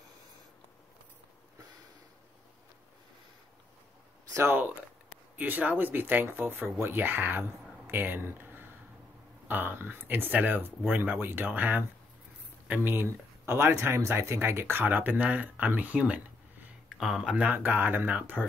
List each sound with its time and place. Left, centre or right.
4.3 s speech: right
5.4 s speech: right
12.9 s speech: right
17.0 s speech: centre; by 18.4 s right